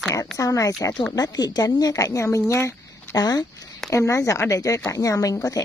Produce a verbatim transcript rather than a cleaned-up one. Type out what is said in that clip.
Sẽ sau này sẽ thuộc đất thị trấn nha cả nhà mình nha. Đó, em nói rõ để cho cả nhà mình có thể.